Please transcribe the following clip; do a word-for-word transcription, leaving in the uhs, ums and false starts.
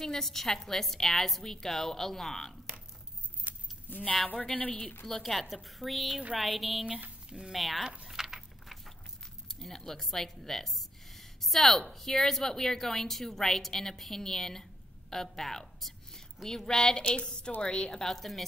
This checklist as we go along. Now we're going to look at the pre-writing map, and it looks like this. So here's what we are going to write an opinion about. We read a story about the